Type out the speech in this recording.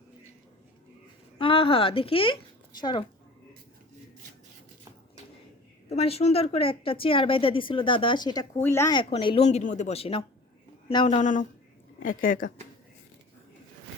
আহা, দেখি সরো। তোমার সুন্দর করে একটা চেয়ার বাইদা দিছিল দাদা, সেটা খুইলা এখন এই লুঙ্গির মধ্যে বসে। নাও নাও নাও নাও নাও, একা একা।